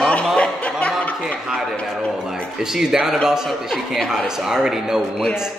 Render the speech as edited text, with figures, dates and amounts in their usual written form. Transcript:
My mom can't hide it at all. Like, if she's down about something, she can't hide it. So I already know once